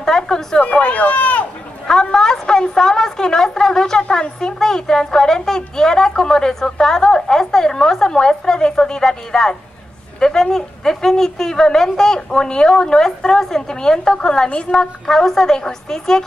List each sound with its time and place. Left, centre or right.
0.0 s a sound: centre
0.6 s speech: left
2.1 s a woman's voice: centre